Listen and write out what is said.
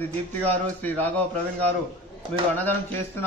దీప్తి గారు, శ్రీ రాఘవ ప్రవీణ్ గారు మీరు అన్నదానం చేస్తున్నారు.